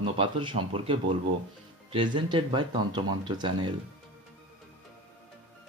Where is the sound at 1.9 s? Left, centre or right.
Centre.